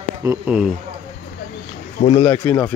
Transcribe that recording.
But nuh like fi inna fi.